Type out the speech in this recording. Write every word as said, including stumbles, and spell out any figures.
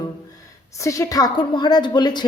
শ্রী শ্রী ঠাকুর মহারাজ বলেছেন।